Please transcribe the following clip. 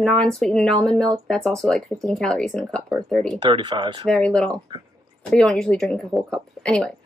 Non-sweetened almond milk, that's also like 15 calories in a cup or 30. 35. Very little. But you don't usually drink a whole cup. Anyway.